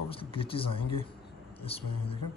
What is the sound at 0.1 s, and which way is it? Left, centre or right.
A man's voice, centre.